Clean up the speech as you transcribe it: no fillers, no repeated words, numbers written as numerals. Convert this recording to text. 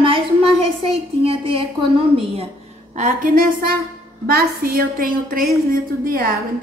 Mais uma receitinha de economia. Aqui nessa bacia eu tenho 3 litros de água.